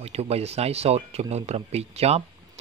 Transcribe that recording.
ឲ្យធូប3សរសៃសូត្រចំនួន7ចប់។